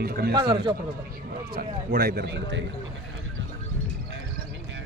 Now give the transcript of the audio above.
कमी जास्त 5,000ची ऑफर करतो. चालेल. ओढा एकदा पुढे ताईला.